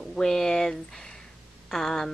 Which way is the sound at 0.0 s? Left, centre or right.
Centre.